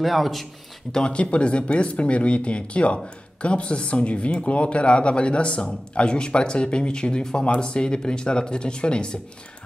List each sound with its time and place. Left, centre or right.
0.0 s speech: centre
0.9 s speech: left